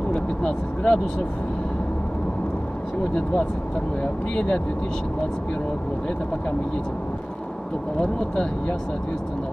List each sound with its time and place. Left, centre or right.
0.1 s speech: centre
4.0 s speech: centre
8.0 s speech: centre